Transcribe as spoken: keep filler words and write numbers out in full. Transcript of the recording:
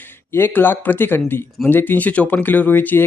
एक लाख प्रतिखंडी म्हणजे तीनशे चोपन्न किलो रुईची.